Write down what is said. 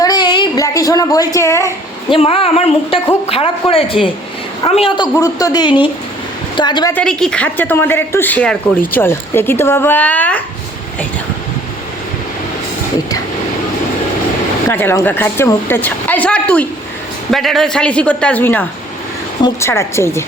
এই ব্ল্যাকি সোনা বলছে যে মা আমার মুখটা খুব খারাপ করেছে, আমি অত গুরুত্ব দিইনি। তো আজ বেচারি কি খাচ্ছে তোমাদের একটু শেয়ার করি, চলো দেখি তো বাবা। এই দেখো, এটা কাঁচা লঙ্কা খাচ্ছে, মুখটা এই সর তুই, ব্যাটার হয়ে সালিসি করতে আসবি না, মুখ ছাড়াচ্ছে এই যে।